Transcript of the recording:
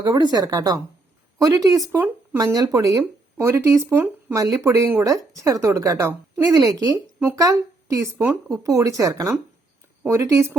പൊടി ചേർക്കാം കേട്ടോ. 1 ടീസ്പൂൺ മഞ്ഞൾപ്പൊടിയും 1 ടീസ്പൂൺ മല്ലിപ്പൊടിയും കൂടെ ചേർത്ത് കൊടുക്കാം കേട്ടോ. ഇനി ഇതിലേക്ക് 3/4 ടീസ്പൂൺ ഉപ്പ് കൂടി ചേർക്കണം. 1 ടീസ്പൂൺ.